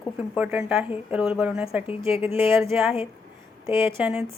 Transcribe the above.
खूप इम्पॉर्टंट आहे रोल बनवण्यासाठी. जे लेअर जे आहेत ते याच्यानेच.